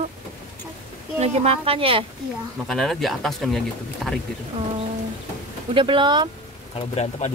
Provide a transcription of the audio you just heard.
Lagi makan ya? Iya. Makanannya di atas kan ya gitu, ditarik gitu. Oh. Udah belum? Kalau berantem adu.